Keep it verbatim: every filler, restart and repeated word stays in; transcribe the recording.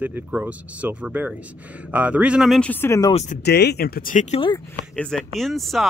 It grows silver berries. Uh, the reason I'm interested in those today in particular is that inside